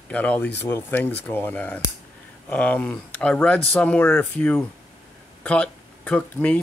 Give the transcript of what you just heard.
Got all these little things going on. I read somewhere if you cut cooked meat.